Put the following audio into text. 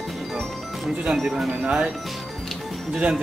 이거 인조잔디로 하면 인조잔디.